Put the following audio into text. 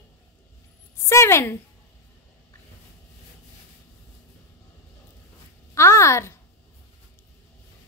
7. R.